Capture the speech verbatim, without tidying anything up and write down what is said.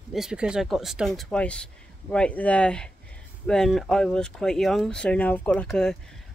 It's because I got stung twice right there when I was quite young, so now I've got like a